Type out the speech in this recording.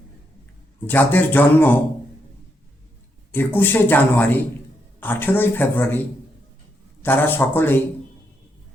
যাদের জন্ম 21শে জানুয়ারি 18ই ফেব্রুয়ারি, তারা সকলেই।